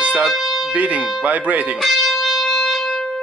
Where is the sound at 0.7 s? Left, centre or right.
Right.